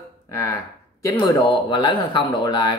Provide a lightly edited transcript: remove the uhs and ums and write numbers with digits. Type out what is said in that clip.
90 độ và lớn hơn 0 độ là.